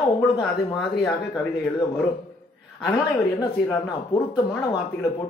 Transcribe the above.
உங்களுக்கும் அதே மாதிரியாக கவிதை எழுத வரும். அதனால இவர் என்ன செய்யறாருன்னா பொருத்தமான வார்த்தைகளை போட்டு.